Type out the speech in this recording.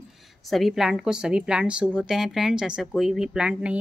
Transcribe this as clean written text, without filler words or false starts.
सभी प्लांट को सभी प्लांट शुभ होते हैं फ्रेंड्स, ऐसा कोई भी प्लांट नहीं।